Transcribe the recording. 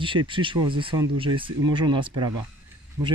Dzisiaj przyszło ze sądu, że jest umorzona sprawa. Może.